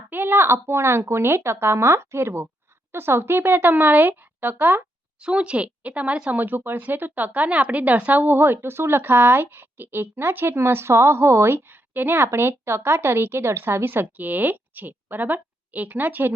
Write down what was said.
આપેલા અપૂર્ણાંકોને ટકામાં ફેરવો. તો સૌથી પહેલાં તમારે ટકા શું છે એ તમારે સમજવું પડશે. તો ટકાને આપણે દર્શાવવું હોય તો શું લખાય કે 1ના છેદમાં 100 હોય તેને આપણે ટકા તરીકે દર્શાવી શકીએ છીએ, બરાબર? 1ના છેદમાં.